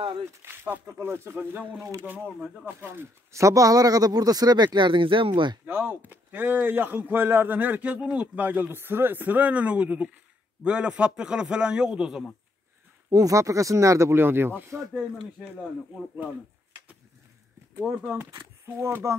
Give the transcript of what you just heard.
Fabrikalar çıkınca unu udan olmayınca kapandı. Sabahlara kadar burada sıra beklerdiniz değil mi bu? Ya yakın köylerden herkes unu utmaya geldi. Sırayla uyuduk. Böyle fabrikalı falan yoktu o zaman. Un fabrikasını nerede buluyorsun diyor. Baksana değmenin şeylerini, oluklarını. Oradan su oradan.